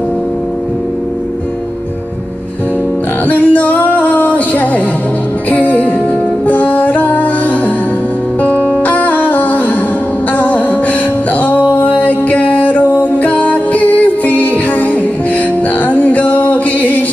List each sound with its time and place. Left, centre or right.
3.3 s music: left